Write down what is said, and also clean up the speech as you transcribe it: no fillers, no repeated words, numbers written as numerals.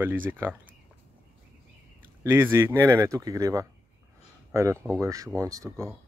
Lizika. Lizi, ne, ne, ne, tukaj greva. I don't know where she wants to go.